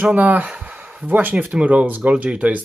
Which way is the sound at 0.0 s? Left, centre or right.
Right.